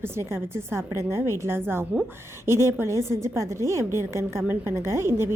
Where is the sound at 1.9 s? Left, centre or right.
Centre.